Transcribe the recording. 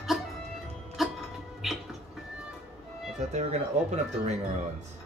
I thought they were going to open up the Ring Ruins.